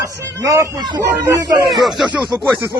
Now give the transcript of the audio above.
Нахуй, сука, пидоры! Все, все, все, успокойся, успокойся.